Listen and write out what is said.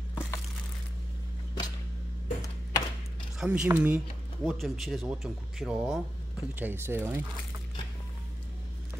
30미 5.7에서 5.9kg 크기 차이 있어요.